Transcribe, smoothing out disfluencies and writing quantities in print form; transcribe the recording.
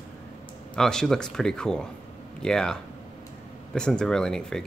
Oh, she looks pretty cool. Yeah. This one's a really neat figure.